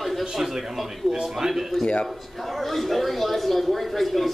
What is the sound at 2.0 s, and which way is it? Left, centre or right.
Speech, centre.